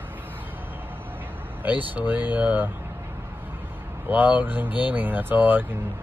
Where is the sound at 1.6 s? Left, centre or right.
Right.